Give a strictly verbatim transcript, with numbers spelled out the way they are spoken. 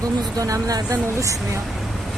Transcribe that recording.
Olduğumuz dönemlerden oluşmuyor.